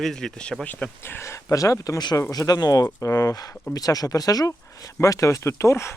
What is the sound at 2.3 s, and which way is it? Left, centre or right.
Speech, left.